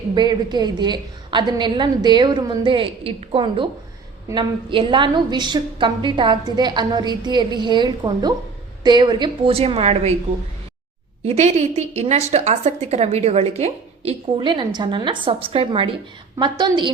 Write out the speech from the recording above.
ಬೇಡಿಕೆ ಇದೆಯೇ, ಅದನ್ನೆಲ್ಲನೂ ದೇವ್ರ ಮುಂದೆ ಇಟ್ಕೊಂಡು ನಮ್ಮ ಎಲ್ಲಾನು ವಿಶ್ ಕಂಪ್ಲೀಟ್ ಆಗ್ತಿದೆ ಅನ್ನೋ ರೀತಿಯಲ್ಲಿ ಹೇಳಿಕೊಂಡು ದೇವರಿಗೆ ಪೂಜೆ ಮಾಡಬೇಕು. ಇದೇ ರೀತಿ ಇನ್ನಷ್ಟು ಆಸಕ್ತಿಕರ ವಿಡಿಯೋಗಳಿಗೆ ಈ ಕೂಡಲೇ ನನ್ನ ಚಾನಲ್ನ ಸಬ್ಸ್ಕ್ರೈಬ್ ಮಾಡಿ. ಮತ್ತೊಂದು.